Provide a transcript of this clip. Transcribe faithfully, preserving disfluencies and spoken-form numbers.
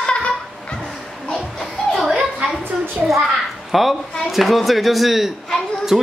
哎，我又弹出去了。好，先说这个就是。足。